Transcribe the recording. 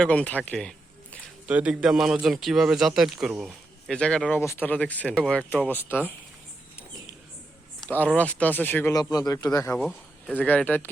এরকম থাকে। তো এদিক দিয়ে মানুষজন কিভাবে যাতায়াত করব? এই জায়গাটার অবস্থাটা দেখছেন, ভয় একটা অবস্থা। তো আরো রাস্তা আছে, সেগুলো আপনাদের একটু দেখাবো। এই যে গাড়িটা।